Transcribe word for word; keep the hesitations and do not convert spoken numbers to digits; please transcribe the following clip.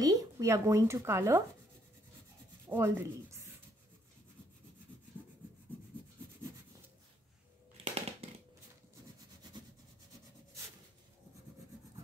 We are going to color all the leaves.